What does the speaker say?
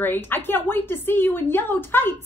Great. I can't wait to see you in yellow tights.